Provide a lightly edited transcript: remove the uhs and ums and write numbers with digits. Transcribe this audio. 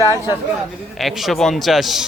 150।